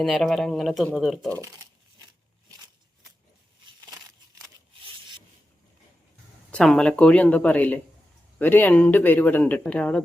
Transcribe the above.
വൈകുന്നേരം വരെ അങ്ങനെ തിന്ന് തീർത്തോളും. ചമ്മലക്കോഴി എന്താ പറയില്ലേ, ഇവർ രണ്ടുപേരും ഇവിടെ ഉണ്ട്. ഒരാൾ.